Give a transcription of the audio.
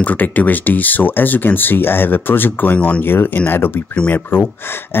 To TechTube HD. So as you can see, I have a project going on here in Adobe Premiere Pro,